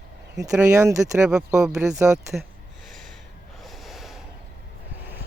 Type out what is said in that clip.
І троянди треба пообрізати.